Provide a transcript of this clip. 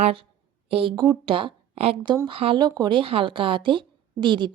আর এই গুড়টা একদম ভালো করে হালকা হাতে দিয়ে দিতে।